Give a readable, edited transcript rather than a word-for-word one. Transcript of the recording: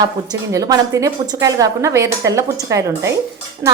పుచ్చగింజలు మనం తినే పుచ్చకాయలు కాకుండా వేరే తెల్ల పుచ్చకాయలు ఉంటాయి.